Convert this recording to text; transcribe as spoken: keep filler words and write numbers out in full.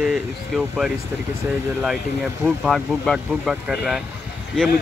इसके ऊपर इस तरीके से जो लाइटिंग है, भूख भाग भूख भाग भूख भाग कर रहा है। ये मुझे।